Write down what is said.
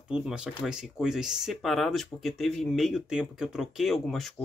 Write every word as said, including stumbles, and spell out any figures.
Tudo, mas só que vai ser coisas separadas, porque teve meio tempo que eu troquei algumas coisas.